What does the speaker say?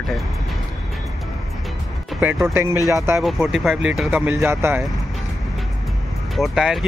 है। Petrol tank मिल जाता है, वो 45 लीटर का मिल जाता है। और टायर की